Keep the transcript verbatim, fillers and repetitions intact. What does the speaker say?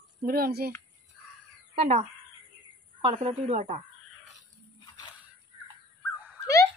ഇങ്ങോട്ട് കാണിച്ചേ, കണ്ടോ? കുളത്തിലോട്ട് ഇടുവാട്ടോ.